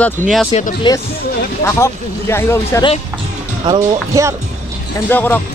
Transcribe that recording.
ধুনীয়া আছে ইয়াতে প্লেচ, আহক যদি আহিব বিচাৰে আৰু সেয়া এনজয় কৰক।